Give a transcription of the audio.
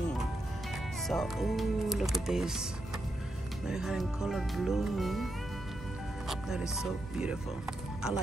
So, ooh, look at this. They have in color blue. That is so beautiful. I like.